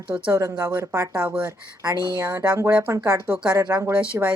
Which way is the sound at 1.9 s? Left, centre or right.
Right.